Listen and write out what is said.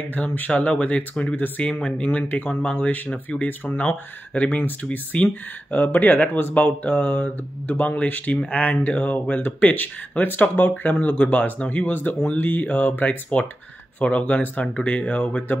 Dharamshala. Whether it's going to be the same when England take on Bangladesh in a few days from now remains to be seen. But yeah, that was about the Bangladesh team and well, the pitch. Now let's talk about Rahmanullah Gurbaz. Now he was the only bright spot for Afghanistan today with the